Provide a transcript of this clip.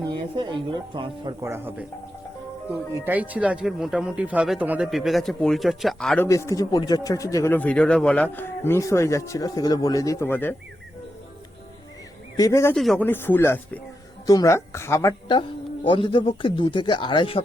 নিয়ে এসে এইগুলো ট্রান্সফার করা হবে। তো এটাই ছিল আজকের মোটামুটিভাবে তোমাদের পেঁপে গাছের পরিচর্যা। আরও বেশ কিছু পরিচর্যা আছে যেগুলো ভিডিওটা বলা মিস হয়ে যাচ্ছিলো, সেগুলো বলে দিই তোমাদের। পেঁপে গাছে যখনই ফুল আসবে, তোমরা খাবারটা অন্ততপক্ষে 2 থেকে 2.5 সপ্তাহ।